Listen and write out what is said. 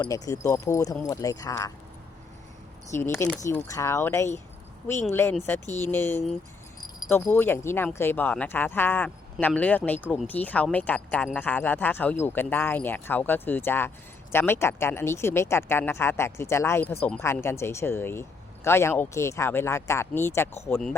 เนี่ยคือตัวผู้ทั้งหมดเลยค่ะ คิวนี้เป็นคิวเขาได้วิ่งเล่นสักทีหนึ่ง ตัวผู้อย่างที่นำเคยบอกนะคะ ถ้านำเลือกในกลุ่มที่เขาไม่กัดกันนะคะ แล้วถ้าเขาอยู่กันได้เนี่ยเขาก็คือจะไม่กัดกัน อันนี้คือไม่กัดกันนะคะ แต่คือจะไล่ผสมพันธุ์กันเฉยๆ ก็ยังโอเคค่ะ เวลากัดนี่จะขน